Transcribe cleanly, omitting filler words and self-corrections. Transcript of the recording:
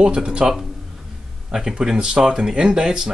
At the top, I can put in the start and the end dates, and